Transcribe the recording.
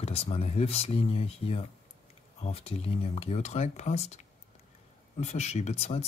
Dass meine Hilfslinie hier auf die Linie im Geodreieck passt und verschiebe 2